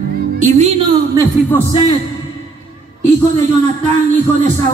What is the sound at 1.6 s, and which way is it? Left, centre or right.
Speech, centre.